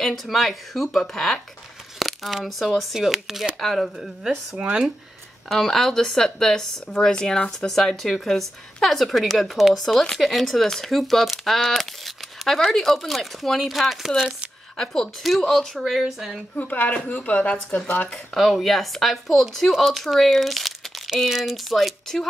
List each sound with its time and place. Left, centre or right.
0.0 s speech: centre
2.0 s a sound: centre
2.8 s speech: centre
4.6 s speech: centre
5.5 s speech: centre
16.5 s speech: left
18.3 s speech: centre